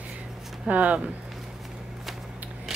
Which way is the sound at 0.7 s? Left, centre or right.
Right.